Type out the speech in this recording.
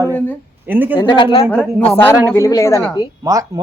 ఎందుకు ఎందుకట్లా? వెళ్తున్నారు ఇంట్లోకి? సార్ అని విలువ లేదా నీకు?